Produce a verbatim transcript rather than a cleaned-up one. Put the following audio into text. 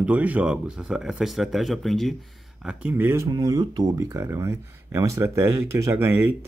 Dois jogos. Essa, essa estratégia eu aprendi aqui mesmo no YouTube, cara. É uma estratégia que eu já ganhei.